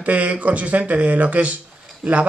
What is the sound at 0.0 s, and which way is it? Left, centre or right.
Speech, right.